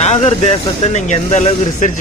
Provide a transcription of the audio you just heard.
நாகர் தேசத்தை நீங்கள் எந்த அளவுக்கு ரிசர்ச்